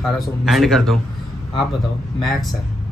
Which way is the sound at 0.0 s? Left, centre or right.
Centre.